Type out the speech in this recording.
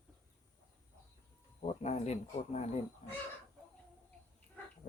โคตรน่าเล่นโคตรน่าเล่น